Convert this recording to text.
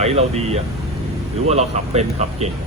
เราดีอ่ะ หรือว่าเราขับเป็นขับเก่ง